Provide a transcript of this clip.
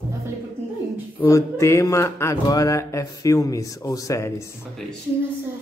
Eu falei por 30 índio. O tema agora é filmes ou séries. 5 a 3. Filme é sério.